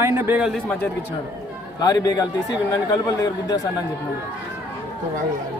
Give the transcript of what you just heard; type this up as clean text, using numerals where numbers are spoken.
ఆయన్నే బేగాలు తీసి మా చేతికి ఇచ్చినాడు. లారీ బేగాలు తీసి నన్ను కలుపల దగ్గర గుద్దేస్తాను అని చెప్పినాడు.